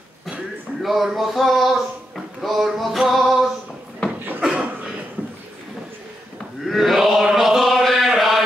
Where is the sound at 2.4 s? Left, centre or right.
Centre.